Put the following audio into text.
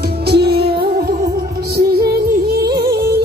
就是你。